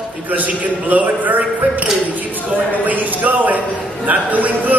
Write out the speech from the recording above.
Because he can blow it very quickly if he keeps going the way he's going, not doing good.